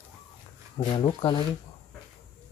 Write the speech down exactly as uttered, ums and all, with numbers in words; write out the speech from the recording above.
Dia luka lagi.